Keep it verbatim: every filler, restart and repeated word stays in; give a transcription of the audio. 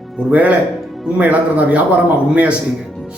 ஒருவேளை உண்மை இழந்திருந்தா வியாபாரமாக உண்மையாக செய்யுங்க.